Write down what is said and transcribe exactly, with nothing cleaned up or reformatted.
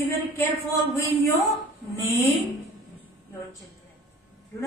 Be very careful when you name your children. Do